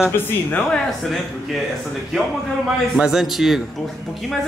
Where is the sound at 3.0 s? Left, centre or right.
Centre.